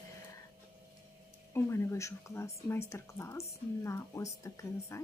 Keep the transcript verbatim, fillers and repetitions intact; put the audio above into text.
У мене вийшов клас, майстер-клас на ось таких.